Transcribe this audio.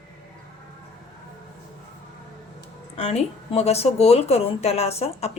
आणि मग असं गोल करून त्याला असं आपल्या.